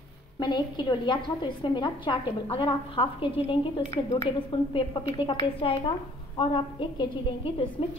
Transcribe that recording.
मैंने 1 किलो लिया था तो इसमें मेरा 4 टेबल, अगर आप हाफ KG लेंगे तो इसमें 2 टेबलस्पून पपीते का पेस्ट आएगा और आप 1 KG लेंगे तो इसमें।